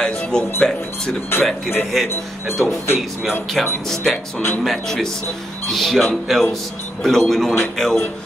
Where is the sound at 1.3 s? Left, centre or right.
Left.